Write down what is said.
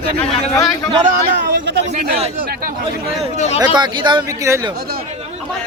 কি দামে বিক্রি হইলো?